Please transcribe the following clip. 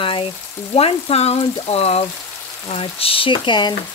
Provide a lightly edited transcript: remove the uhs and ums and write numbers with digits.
My 1 pound of chicken.